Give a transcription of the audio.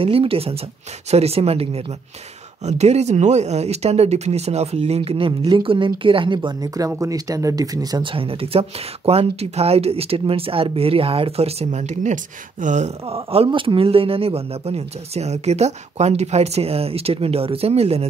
Limitation छ, सरी, सेमान्टिक नेटमा। There is no standard definition of link name. लिङ्कको name के राख्ने भन्ने कुरामा कुनै स्ट्यान्डर्ड डिफिनेसन छैन, ठिक छ। Quantified statements are very hard for semantic nets. Almost मिल्दैन नै भन्दा पनि हुन्छ। के त, क्वान्टिफाइड स्टेटमेन्टहरू चाहिँ मिल्दैन।